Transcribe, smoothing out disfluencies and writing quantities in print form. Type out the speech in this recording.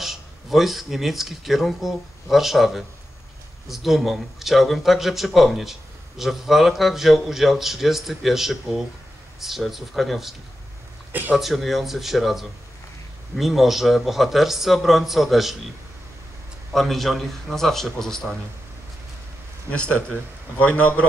Wojsk niemieckich w kierunku Warszawy. Z dumą chciałbym także przypomnieć, że w walkach wziął udział 31. Pułk Strzelców Kaniowskich, stacjonujący w Sieradzu. Mimo że bohaterscy obrońcy odeszli, pamięć o nich na zawsze pozostanie. Niestety, wojna